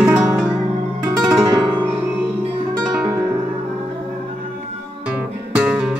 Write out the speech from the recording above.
(no speech)